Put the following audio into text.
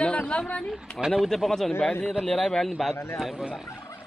होइन, उतै पकाउँछ भने भइहाल्छ, यता लिएर आइ भइहाल्यो नि भात।